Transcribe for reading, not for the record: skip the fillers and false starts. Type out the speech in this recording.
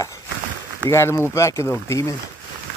You gotta move back, you little demon.